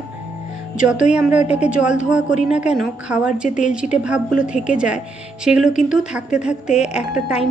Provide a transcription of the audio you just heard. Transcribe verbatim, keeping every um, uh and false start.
যতই আমরা এটাকে জল ধোয়া করি না কেন, খাওয়ার যে তেলচিটে ভাবগুলো থেকে যায় সেগুলো কিন্তু থাকতে থাকতে একটা টাইম।